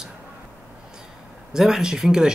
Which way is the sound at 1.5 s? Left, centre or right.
Centre.